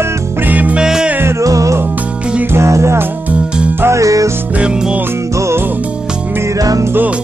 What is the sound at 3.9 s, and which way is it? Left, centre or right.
Music, right.